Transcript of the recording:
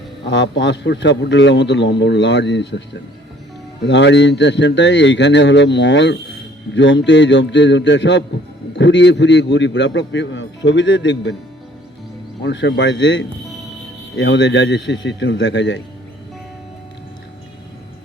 আর 5 foot 6 ফুটের মতো লম্বা large intestine. Large ইন্টেস্টাইনটাই এইখানে হলো মল জমতে জমতে জমতে সব ঘুরিয়ে ফুরিয়ে ঘুরিয়ে ফুরিয়ে, আপনার ছবিতে দেখবেন মানুষের বাড়িতে এই আমাদের ডাইজেস্টিভ সিস্টেম দেখা যায়।